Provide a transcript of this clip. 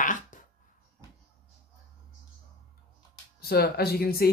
App. So as you can see